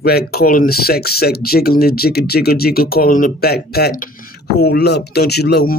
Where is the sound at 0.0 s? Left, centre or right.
Left.